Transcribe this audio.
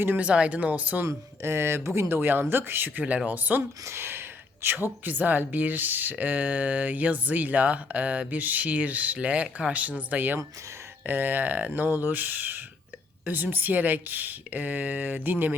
Günümüz aydın olsun. Bugün de uyandık, şükürler olsun. Çok güzel bir yazıyla, bir şiirle karşınızdayım. Ne olur özümseyerek dinlemenizi.